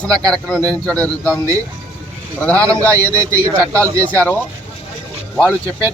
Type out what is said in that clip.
కార్యక్రమం నిర్వహించడం జరుగుతుంది. ప్రధానంగా ఏదైతే ఈ చట్టాలు చేశారో వాళ్ళు చెప్పే.